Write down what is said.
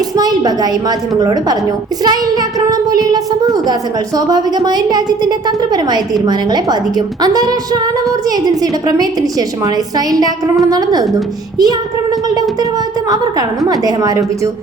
ഇസ്മായിൽ ബഗായി മാധ്യമങ്ങളോട് പറഞ്ഞു. ഇസ്രായേലിന്റെ ആക്രമണം പോലെയുള്ള സംഭവവികാസങ്ങൾ സ്വാഭാവികമായും രാജ്യത്തിന്റെ തന്ത്രപരമായ തീരുമാനങ്ങളെ ബാധിക്കും. അന്താരാഷ്ട്ര ആണവോർജ്ജ ഏജൻസിയുടെ പ്രമേയത്തിന് ശേഷമാണ് ഇസ്രായേലിന്റെ ആക്രമണം നടന്നതെന്നും ഈ ആക്രമണങ്ങളുടെ ഉത്തരവാദിത്തം അവർക്കാണെന്നും അദ്ദേഹം ആരോപിച്ചു.